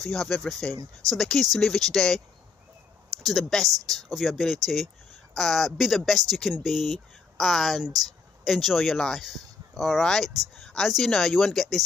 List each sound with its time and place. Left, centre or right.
0.0 s speech: centre
0.7 s speech: right
1.1 s speech: centre